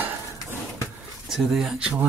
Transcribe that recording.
To the actual